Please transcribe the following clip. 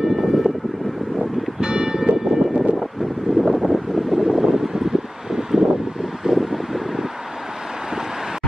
(no speech)